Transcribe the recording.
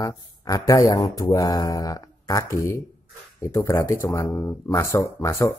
Ada yang dua kaki itu berarti cuman masuk masuk.